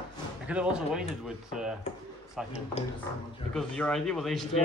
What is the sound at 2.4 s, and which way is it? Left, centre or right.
Speech, centre.